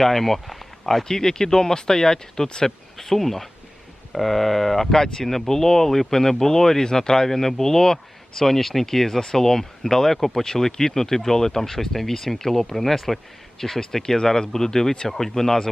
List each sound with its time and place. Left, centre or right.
0.0 s speech: centre
1.0 s speech: left
2.6 s speech: centre